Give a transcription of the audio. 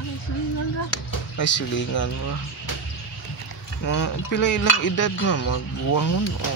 Silingan ra. Ay, silingan ra. Mga pila ilang edad nga magbuwangon o.